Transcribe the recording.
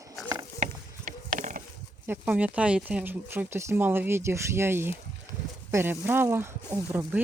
Як пам'ятаєте, я вже знімала відео, що я її перебрала, обробила.